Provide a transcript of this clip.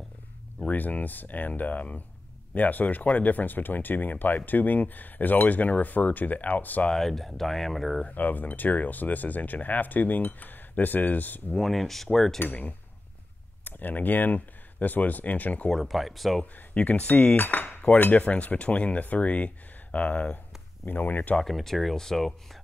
reasons. And yeah, so there's quite a difference between tubing and pipe. Tubing is always going to refer to the outside diameter of the material. So this is 1.5 inch tubing. This is 1 inch square tubing. And again, this was 1.25 inch pipe. So you can see quite a difference between the three, you know, when you're talking materials. So